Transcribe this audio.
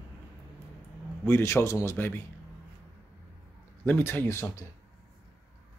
We the chosen ones, baby. Let me tell you something.